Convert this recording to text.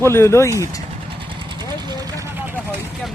বলে হইলো ইট।